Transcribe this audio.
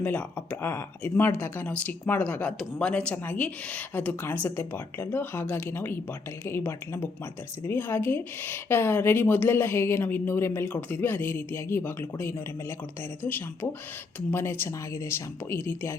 ಮೇಲೆ ಇದು ಮಾಡಿದಾಗ, ನಾವು ಸ್ಟಿಕ್ ಮಾಡಿದಾಗ ತುಂಬಾ ಚೆನ್ನಾಗಿ ಅದು ಕಾಣಿಸುತ್ತೆ ಬಾಟ್ಲಲ್ಲೂ. ಹಾಗಾಗಿ ನಾವು ಈ ಬಾಟಲ್ನ ಬುಕ್ ಮಾಡಿ ತರಿಸಿದ್ವಿ. ಹಾಗೆ ರೆಡಿ ಮೊದಲೆಲ್ಲ ಹೇಗೆ ನಾವು 200 ml ಕೊಡ್ತಿದ್ವಿ, ಅದೇ ರೀತಿಯಾಗಿ ಇವಾಗಲೂ ಕೂಡ 200 ml ಕೊಡ್ತಾ ಇರೋದು. ಶಾಂಪು ತುಂಬಾ ಚೆನ್ನಾಗಿದೆ ಶಾಂಪು ಈ ರೀತಿಯಾಗಿ.